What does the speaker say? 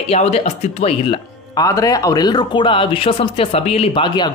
ಯಾವುದೇ ಅಸ್ತಿತ್ವ ಇಲ್ಲ. ಆದರೆ ಅವರೆಲ್ಲರೂ ಕೂಡ ವಿಶ್ವಸಂಸ್ಥೆಯ ಸಭೆಯಲ್ಲಿ ಭಾಗಿಯಾಗಬಹುದು.